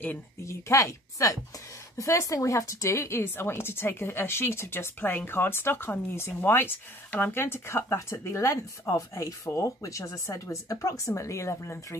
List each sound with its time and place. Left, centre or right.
0.5 s speech: left